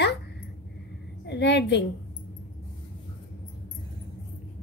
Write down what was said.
Red wing.